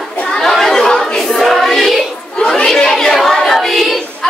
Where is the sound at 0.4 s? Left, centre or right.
Centre.